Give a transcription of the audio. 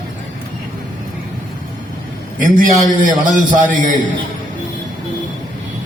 இந்தியாவிலே வலதுசாரிகள்.